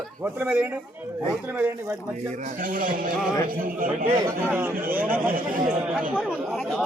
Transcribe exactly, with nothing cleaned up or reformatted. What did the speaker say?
ఒత్తుల మీద వేయండి, ఒత్తుల మీద వేయండి.